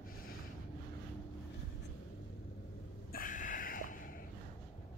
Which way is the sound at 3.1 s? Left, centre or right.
Left.